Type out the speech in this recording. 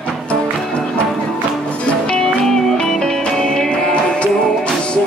I don't deserve.